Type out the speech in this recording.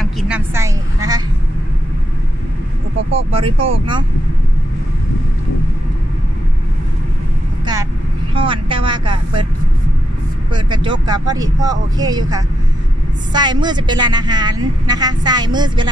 ำกินน้ำใช้นะคะ อุปโภคบริโภคเนาะ อากาศร้อนแต่ว่าก็เปิดกระจกก็พอดีพอโอเคอยู่ค่ะ ซ้ายมือจะเป็นร้านอาหารนะคะ ซ้ายมือจะเป็น